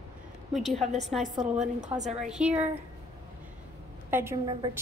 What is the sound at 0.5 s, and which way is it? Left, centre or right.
Speech, centre.